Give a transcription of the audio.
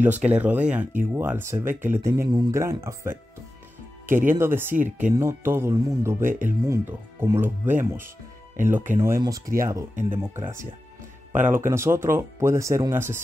Y los que le rodean igual se ve que le tenían un gran afecto, queriendo decir que no todo el mundo ve el mundo como lo vemos en lo que no hemos criado en democracia. Para lo que nosotros puede ser un asesino.